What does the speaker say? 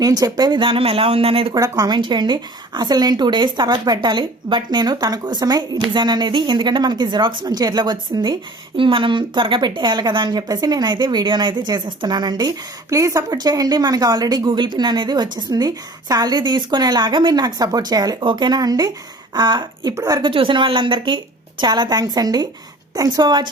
నేను చెప్పే విధానం ఎలా ఉందనేది కూడా కామెంట్ చేయండి. అసలు నేను 2 డేస్ తర్వాత పెట్టాలి, బట్ నేను తన కోసమే ఈ డిజైన్ అనేది, ఎందుకంటే మనకి జిరాక్స్ మన చేతిలోకి వచ్చింది, ఇంక మనం త్వరగా పెట్టేయాలి కదా అని చెప్పేసి నేనైతే వీడియోని అయితే చేసేస్తున్నానండి. ప్లీజ్ సపోర్ట్ చేయండి. మనకి already Google pin అనేది వచ్చేసింది. శాలరీ తీసుకునేలాగా మీరు నాకు సపోర్ట్ చేయాలి, ఓకేనా అండి? ఇప్పటి వరకు చూసిన వాళ్ళందరికీ చాలా thanks అండి. Thanks for watching.